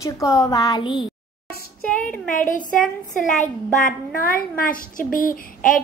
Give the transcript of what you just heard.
ఉంచుకోవాలి. First aid medicines like Burnol must be.